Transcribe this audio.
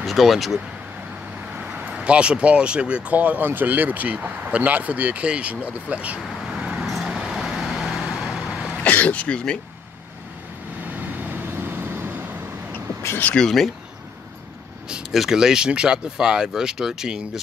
Let's go into it. Apostle Paul said we are called unto liberty, but not for the occasion of the flesh. Excuse me. Excuse me. It's Galatians chapter 5, verse 13. This